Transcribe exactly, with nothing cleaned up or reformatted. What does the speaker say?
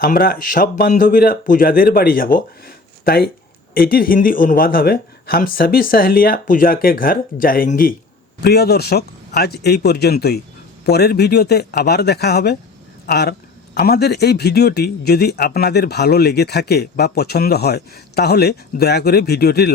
আমরা সব বান্ধবীরা পূজাদের বাড়ি যাব, তাই এটির হিন্দি অনুবাদ হবে हम सभी सहेलियाँ पूजा के घर जाएंगी। প্রিয় দর্শক, আজ এই পর্যন্তই। পরের ভিডিওতে আবার দেখা হবে। আর আমাদের এই ভিডিওটি যদি আপনাদের ভালো লেগে থাকে বা পছন্দ হয়, তাহলে দয়া করে ভিডিওটি।